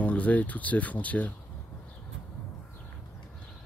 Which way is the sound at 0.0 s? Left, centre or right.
Left.